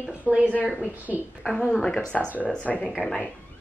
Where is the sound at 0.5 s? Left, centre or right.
Left.